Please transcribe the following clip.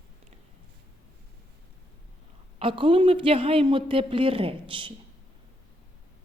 А коли ми вдягаємо теплі речі?